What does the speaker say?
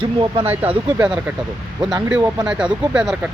Gym open ಆಯ್ತು, ಅದಕ್ಕೂ banner ಕಟ್ಟೋದು. ಒಂದು ಅಂಗಡಿ ಓಪನ್ ಆಯ್ತು, ಅದಕ್ಕೂ ಬ್ಯಾನರ್ ಕಟ್ಟೋದು.